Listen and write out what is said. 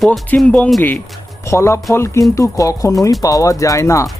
পশ্চিমবঙ্গে ফলাফল কিন্তু কখনোই পাওয়া যায় না।